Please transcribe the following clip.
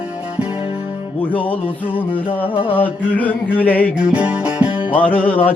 Bu yol uzun ırak gülüm güley gülüm, varılacak.